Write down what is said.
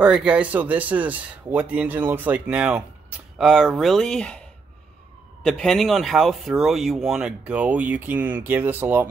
Alright guys, so this is what the engine looks like now. Really, depending on how thorough you want to go, you can give this a lot